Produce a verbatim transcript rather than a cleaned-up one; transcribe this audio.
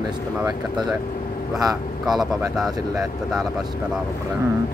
Niin sitten mä veikkaan, että se vähän Kalpa vetää silleen, että täällä pääsisi pelaamaan paremmin. Mm.